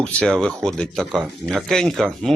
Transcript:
Продукція виходить така м'якенька. Ну,